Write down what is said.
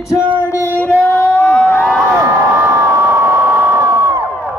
Turn it up!